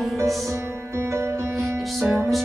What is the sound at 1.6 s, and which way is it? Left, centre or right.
Music, centre.